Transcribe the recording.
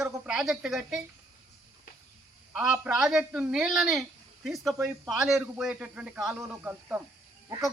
ఒక ప్రాజెక్టు కట్టి ఆ ప్రాజెక్టు నీళ్ళని తీసుకుపోయి పాలేరుకు పోయేటటువంటి కాలువలో కలుపుతాం. ఒక.